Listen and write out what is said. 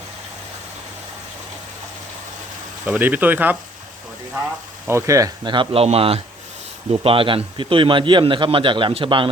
สวัสดีพี่ตุ้ยครับ สวัสดีครับ โอเคนะครับ เรามา ดูปลากัน พี่ตุ้ยมาเยี่ยมนะครับ มาจากแหลมฉบัง.